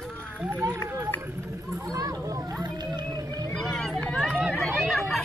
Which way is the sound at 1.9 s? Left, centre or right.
Right.